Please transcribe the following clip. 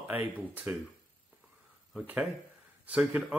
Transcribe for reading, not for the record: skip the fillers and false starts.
Able to. Okay? So you can